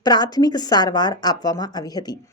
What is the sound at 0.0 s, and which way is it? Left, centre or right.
A woman's voice, centre.